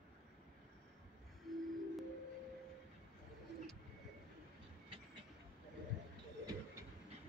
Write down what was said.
(no speech)